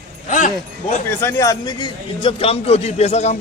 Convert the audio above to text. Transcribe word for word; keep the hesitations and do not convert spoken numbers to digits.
वो पैसा नहीं, आदमी की इज्जत काम की होती है, पैसा काम।